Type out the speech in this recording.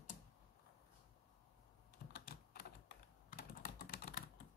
(no speech)